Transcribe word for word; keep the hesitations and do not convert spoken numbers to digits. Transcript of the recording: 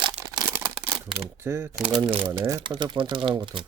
두 번째 중간중간에 반짝반짝한 것도.